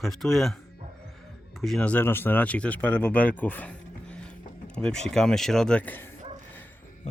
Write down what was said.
Heftuje. Później na zewnątrz na racik też parę bobelków. Wypsikamy środek.